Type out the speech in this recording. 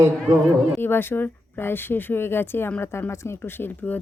এই বাসর প্রায় শেষ হয়ে গেছে, আমরা তার মাঝখানে একটু শিল্পীও।